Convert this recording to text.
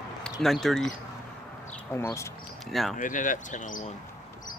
9:30 almost now. I ended at 10:01.